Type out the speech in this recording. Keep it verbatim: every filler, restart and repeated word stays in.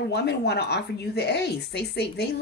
Women want to offer you the ace. They say they